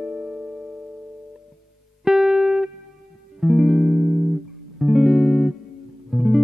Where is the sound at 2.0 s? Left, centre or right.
Centre.